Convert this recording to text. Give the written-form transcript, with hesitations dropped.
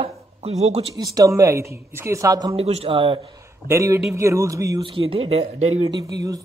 वो कुछ इस टर्म में आई थी। इसके साथ हमने कुछ डेरिवेटिव के रूल्स भी यूज़ किए थे। डेरिवेटिव के यूज़।